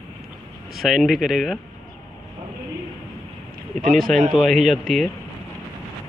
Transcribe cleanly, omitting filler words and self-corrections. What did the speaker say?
Sign भी करेगा, इतनी साइन तो आ ही जाती है।